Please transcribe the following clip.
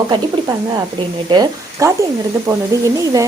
கட்டி பிடிப்பாங்க அப்படின்னுட்டு கார்த்தி அங்கிருந்து போனது. என்ன இவன்?